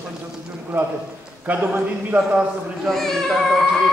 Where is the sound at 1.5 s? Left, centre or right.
Right.